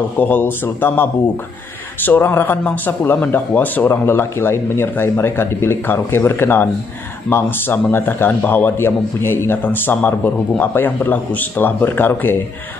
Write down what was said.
Alkohol serta mabuk. Seorang rakan mangsa pula mendakwa seorang lelaki lain menyertai mereka di bilik karaoke berkenaan. Mangsa mengatakan bahawa dia mempunyai ingatan samar berhubung apa yang berlaku setelah berkaraoke.